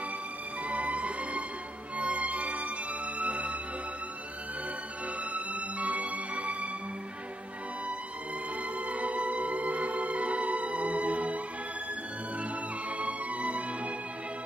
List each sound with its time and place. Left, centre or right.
0.7 s music: right
5.3 s music: right
8.7 s music: right
12.9 s music: right